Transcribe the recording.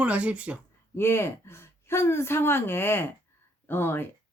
하십시오. 예, 현 상황에.